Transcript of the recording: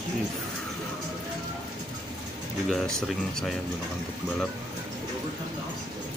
Juga sering saya gunakan untuk balap.